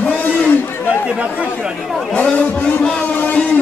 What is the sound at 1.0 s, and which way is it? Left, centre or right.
Chatter, centre.